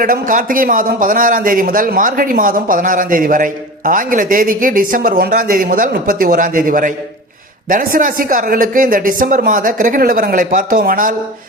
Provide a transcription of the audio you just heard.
வருடம் கார்த்திகை மாதம் 16ஆம் தேதி முதல் மார்கழி மாதம் 16ஆம் தேதி வரை. ஆங்கில தேதிக்கு டிசம்பர் 1ஆம் தேதி முதல் 31ஆம் தேதி வரை. தனுசு ராசிக்காரர்களுக்கு இந்த டிசம்பர் மாத கிரக நிலவரங்களை பார்த்தோமானால்,